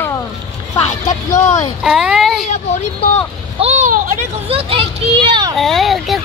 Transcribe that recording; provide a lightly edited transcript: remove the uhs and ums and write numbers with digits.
Phải thật rồi. Đây là phố đi bộ. Ô, ở đây có rước e kia. Ê, cái.